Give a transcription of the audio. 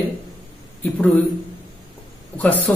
ఇప్పుడు ఒక